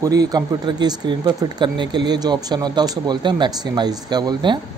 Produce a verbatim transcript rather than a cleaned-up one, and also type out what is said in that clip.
पूरी कंप्यूटर की स्क्रीन पर फिट करने के लिए जो ऑप्शन होता है उसे बोलते हैं मैक्सिमाइज। क्या बोलते हैं?